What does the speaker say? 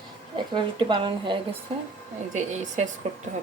একটা রুটি বানানো হয়ে গেছে। এই যে এই সাইজ করতে হবে।